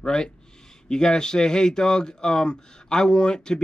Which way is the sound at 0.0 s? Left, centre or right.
Left.